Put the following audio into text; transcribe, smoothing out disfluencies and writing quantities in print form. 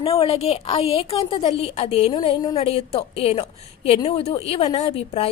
ಒಳಗೆ ಆ ಏಕಾಂತದಲ್ಲಿ ಅದೇನು ಏನು ನಡೆಯುತ್ತೋ ಏನೋ ಎನ್ನುವುದು ಇವನ ಅಭಿಪ್ರಾಯ.